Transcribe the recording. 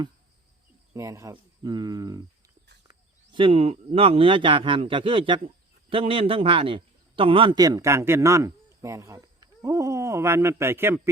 แม่นครับ ซึ่งนอกเหนือจากหันก็คือจากทั้งเน้นทั้งพระนี่ต้องนอนเต็นท์กลางเต็นท์นอน แม่นครับ โอ้วันมันไปเข้ม